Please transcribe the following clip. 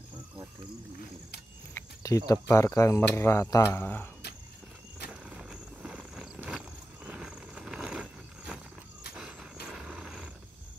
Ditebarkan merata.